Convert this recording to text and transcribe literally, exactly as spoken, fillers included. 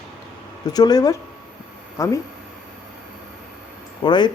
তো চলো এবার আমি কড়াইয়ে।